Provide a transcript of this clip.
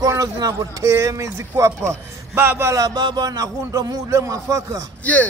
Kono zinavyotemi zikwapa baba la baba na hundo muda mwafaka. Yeah.